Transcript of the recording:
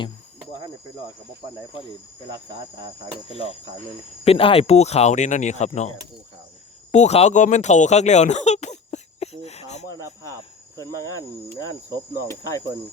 บ่ทันได้ไปลอกก็บ่ปานใด พอดีไปรักษาตาข้างหนึ่ง ไปลอกข้างหนึ่ง เป็นอ้ายปู่ขาวนี่เนาะนี่ครับเนาะ ปู่ขาว ปู่ขาวก็แม่นเฒ่าคักแล้วเนาะ ปู่ขาวมรณภาพ เพิ่นมางานศพน้องชายเพิ่น